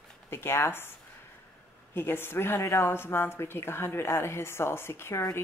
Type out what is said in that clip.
The gas, he gets $300 a month. We take 100 out of his Social Security.